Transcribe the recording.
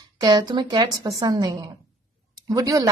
तुम्हें कैट्स पसंद नहीं है। Would you